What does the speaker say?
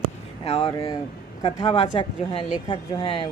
और कथावाचक जो हैं, लेखक जो हैं।